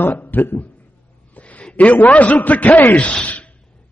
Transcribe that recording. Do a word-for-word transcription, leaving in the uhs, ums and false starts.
Not do. It wasn't the case.